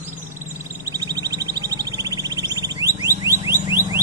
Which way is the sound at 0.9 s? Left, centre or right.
Centre.